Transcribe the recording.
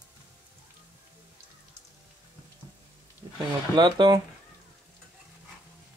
Aquí tengo el plato.